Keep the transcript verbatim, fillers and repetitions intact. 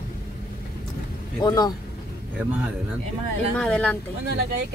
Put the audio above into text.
¿O no? Es más adelante. Es más adelante. Es más adelante. Bueno, la calle.